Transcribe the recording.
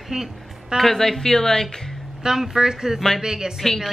Paint thumb. Because I feel like thumb first because it's the biggest. So I feel like